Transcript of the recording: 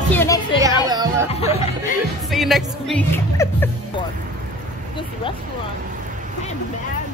See you next week. Yeah, I will. See you next week. This restaurant, I am mad.